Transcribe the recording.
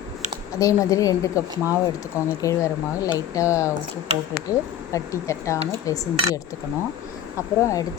அதே மாதிரி 2 கப் மாவு எடுத்துக்கோங்க. கேழ்வரகு மாவு லைட்டாக உப்பு போட்டுட்டு கட்டி தட்டாமல் பிசைஞ்சு எடுத்துக்கணும். அப்புறம் எடுத்து.